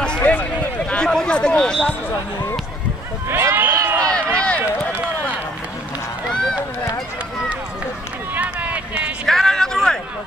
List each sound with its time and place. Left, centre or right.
0.0 s a sound: centre
3.3 s run: right
3.7 s run: right
4.1 s run: centre
8.4 s run: right
9.2 s a sound: centre